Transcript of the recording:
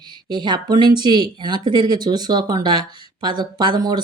ఇక అప్పటి నుంచి వెనక్కి తిరిగి చూసుకోకుండా 13.